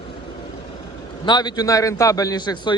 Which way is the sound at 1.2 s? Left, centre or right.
Centre.